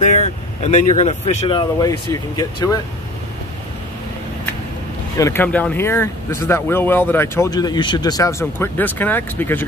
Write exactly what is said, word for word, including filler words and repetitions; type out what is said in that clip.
There, and then you're gonna fish it out of the way so you can get to it. You're gonna come down here. This is that wheel well that I told you that you should just have some quick disconnects because you're